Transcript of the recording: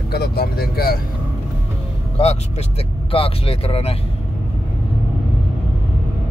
Katsotaan miten käy. 2,2 litrainen.